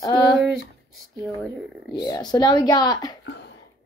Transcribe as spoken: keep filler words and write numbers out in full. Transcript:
Steelers, Steelers. Yeah, so now we got.